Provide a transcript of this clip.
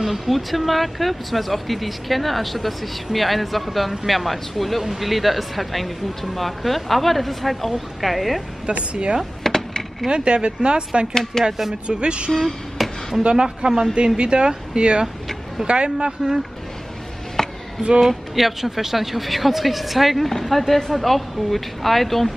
Eine gute Marke, beziehungsweise auch die, die ich kenne, anstatt dass ich mir eine Sache dann mehrmals hole. Und Vileda ist halt eine gute Marke. Aber das ist halt auch geil, das hier. Ne, der wird nass, dann könnt ihr halt damit so wischen. Und danach kann man den wieder hier reinmachen. So, ihr habt schon verstanden, ich hoffe, ich konnte es richtig zeigen. Halt, der ist halt auch gut. I don't